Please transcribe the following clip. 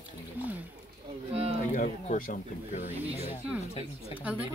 Of course, I'm comparing you guys. A little.